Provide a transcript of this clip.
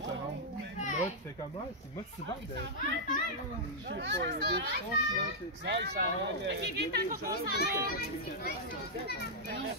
Là, tu fais comme, ah, c'est motivant de. Je sais pas, il y a des trucs, là, c'est. Non, il s'en va. Ok, viens, Coco s'en va.